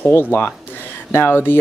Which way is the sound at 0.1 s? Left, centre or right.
Left.